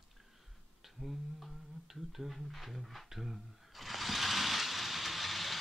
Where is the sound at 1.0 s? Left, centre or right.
Right.